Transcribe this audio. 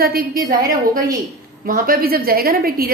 जाती है, क्योंकि जाहिर है होगा यही, वहां पर भी जब जाएगा ना बैक्टीरिया।